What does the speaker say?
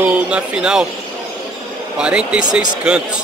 Na final, 46 cantos.